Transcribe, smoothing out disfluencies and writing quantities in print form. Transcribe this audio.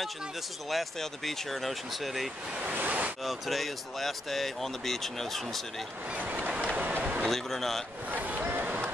This is the last day on the beach here in Ocean City. So today is the last day on the beach in Ocean City. Believe it or not.